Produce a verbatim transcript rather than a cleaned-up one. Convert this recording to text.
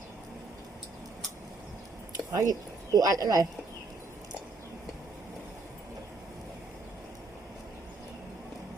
ขออีกปูอัดอร่อย